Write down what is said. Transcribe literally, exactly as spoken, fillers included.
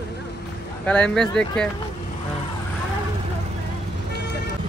कल एम्बियंस देखे। हाँ।